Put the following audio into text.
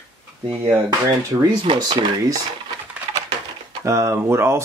The Gran Turismo series would also